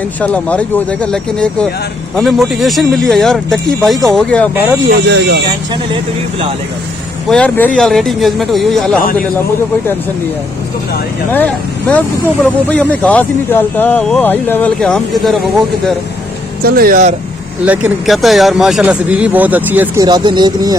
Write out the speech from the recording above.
इंशाल्लाह हमारा भी हो जाएगा। लेकिन एक हमें मोटिवेशन मिली है यार, डक्की भाई का हो गया, हमारा भी हो जाएगा। टेंशन ले तो भी बुला लेगा वो यार, मेरी ऑलरेडी एंगेजमेंट हुई हुई है अल्हम्दुलिल्लाह, मुझे कोई टेंशन नहीं है। मैं उसको बोला वो भाई हमें घास ही नहीं डालता, वो हाई लेवल के, हम किधर वो किधर। चलो यार, लेकिन कहता है यार माशाल्लाह से बीवी बहुत अच्छी है, इसके इरादे नेक नहीं है।